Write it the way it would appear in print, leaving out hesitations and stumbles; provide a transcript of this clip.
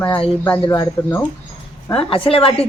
ఇబ్బందులు పడుతున్నాం. అసలే.